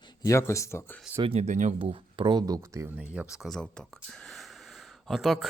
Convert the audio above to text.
Якось так. Сьогодні деньок був продуктивний, я б сказав так. А так,